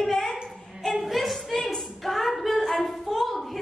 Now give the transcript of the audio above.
Amen? And these things, God will unfold.